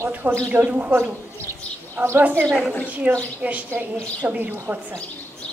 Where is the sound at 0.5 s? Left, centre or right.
Right.